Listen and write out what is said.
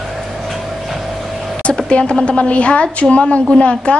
Seperti yang teman-teman lihat, cuma menggunakan